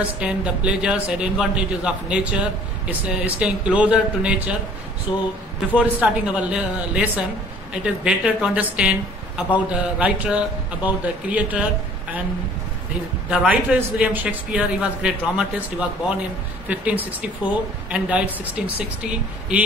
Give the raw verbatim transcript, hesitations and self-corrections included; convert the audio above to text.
Understand the pleasures and advantages of nature, is uh, staying closer to nature. So before starting our le- lesson, it is better to understand about the writer, about the creator. And his, the writer is William Shakespeare. He was a great dramatist. He was born in fifteen sixty-four and died sixteen sixty. He